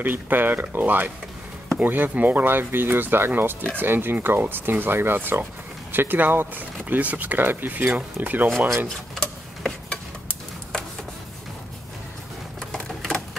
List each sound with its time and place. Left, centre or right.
0.0 s speech: right
8.8 s tick-tock: centre
12.5 s typewriter: centre